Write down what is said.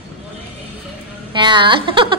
Yeah.